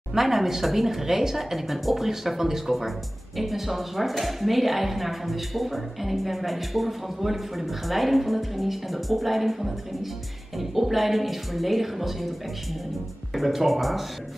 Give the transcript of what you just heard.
Mijn naam is Sabine Gerezen en ik ben oprichter van Discover. Ik ben Sanne Zwarte, mede-eigenaar van Discover en ik ben bij Discover verantwoordelijk voor de begeleiding van de trainees en de opleiding van de trainees. En die opleiding is volledig gebaseerd op action learning. Ik ben Twan Maas.